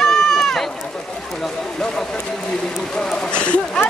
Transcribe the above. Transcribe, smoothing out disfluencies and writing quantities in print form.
Là, on va faire les copains.